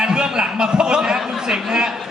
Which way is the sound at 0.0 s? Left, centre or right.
Right.